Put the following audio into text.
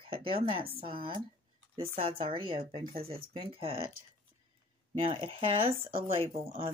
Cut down that side. This side's already open because it's been cut. Now it has a label on